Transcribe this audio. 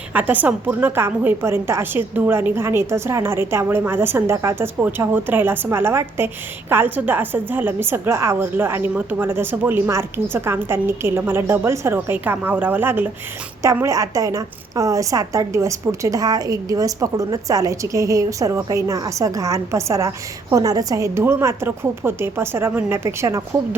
आता संपूर्ण काम होईपर्यंत अशीच धूळ आणि घाण येतच राहणार आहे, त्यामुळे माझा संध्याकाळचाच पोछा होत राहील असं मला वाटतंय. कालसुद्धा असंच झालं, मी सगळं आवरलं आणि मग तुम्हाला जसं बोलली मार्किंगचं काम त्यांनी केलं, मला डबल सर्व काही काम आवरावं लागलं. त्यामुळे आता आहे ना 7-8 दिवस, पुढचे 10-1 दिवस पकडूनच चालायचे की हे सर्व काही ना असं घाण पसारा होणारच आहे. धूळ मात्र खूप होते, पसारा म्हणण्यापेक्षा ना खूप.